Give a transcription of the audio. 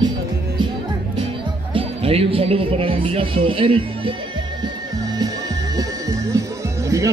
Ahí un saludo para el amigazo Eric.